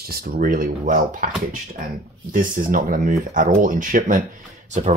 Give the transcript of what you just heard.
Just really well packaged, and this is not going to move at all in shipment. So